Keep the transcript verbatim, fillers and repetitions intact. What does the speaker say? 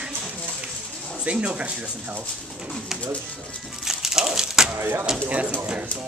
Saying no pressure doesn't help. Oh. Uh, yeah, that'd be Okay, that's not wonderful. fair.